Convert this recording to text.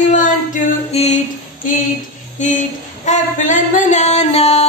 Want to eat, eat, eat apple and banana.